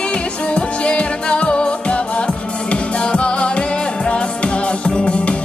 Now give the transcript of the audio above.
Вижу черноокого, товары расскажу.